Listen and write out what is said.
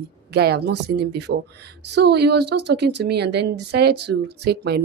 guy. I've not seen him before. So he was just talking to me and then decided to take my